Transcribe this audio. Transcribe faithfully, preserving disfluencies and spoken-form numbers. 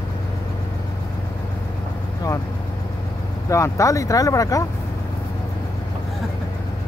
Levantale y tráele para acá.